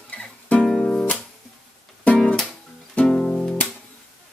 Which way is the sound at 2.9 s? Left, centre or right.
Centre.